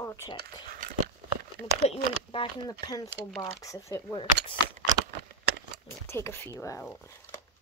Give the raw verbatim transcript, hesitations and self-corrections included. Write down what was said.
I'll check. I'm gonna put you in, back in the pencil box if it works. I'm gonna take a few out.